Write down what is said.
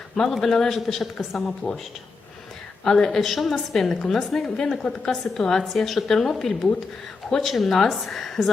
Мало би належати ще така сама площа. Але що в нас виникло? У нас виникла така ситуація, що Тернопільбуд хоче в нас за